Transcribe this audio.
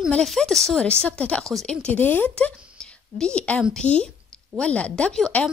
ملفات الصور الثابتة تأخذ امتداد BMP ولا WMV.